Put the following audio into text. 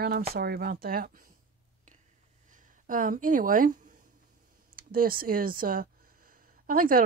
I'm sorry about that. Anyway, this is, I think that'll